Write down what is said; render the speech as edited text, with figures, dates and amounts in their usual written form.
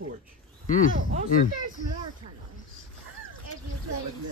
Also, there's more tunnels. If you could.